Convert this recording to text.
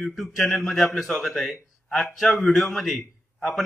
YouTube चॅनलमध्ये आपले स्वागत आहे. आजच्या व्हिडिओमध्ये आपण